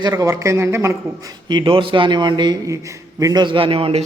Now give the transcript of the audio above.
Work ఏంటంటే మనకు ఈ డోర్స్ కానివ్వండి, ఈ విండోస్ కానివ్వండి.